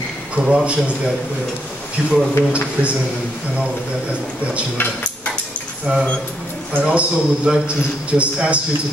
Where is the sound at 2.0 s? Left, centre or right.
Right.